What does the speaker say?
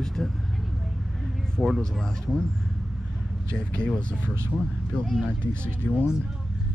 Used it. Ford was the last one. JFK was the first one. Built in 1961.